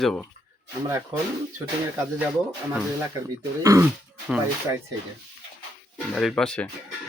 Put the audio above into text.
যাব? আমরা এখন শুটিং এর কাজে যাব আমাদের এলাকার ভিতরে, বাড়ির সাইড সাইডে। বাড়ির পাশে।